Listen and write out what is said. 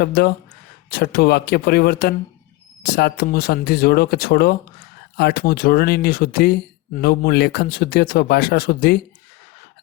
શબ્દ, છઠ્ઠું વાક્ય પરિવર્તન, સાતમું સંધિ જોડો કે છોડો, આઠમું જોડણીની શુદ્ધિ, નવમું લેખન શુદ્ધિ અથવા ભાષા શુદ્ધિ.